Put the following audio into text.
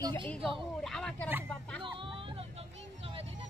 Y yo juraba que era su papá. No, don Domingo, me dice.